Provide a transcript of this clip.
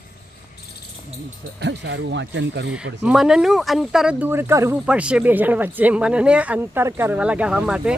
સારું વાંચન કરવું પડશે. મનનું અંતર દૂર કરવું પડશે બે જણ વચ્ચે, મનને અંતર કરવા લગાવવા માટે.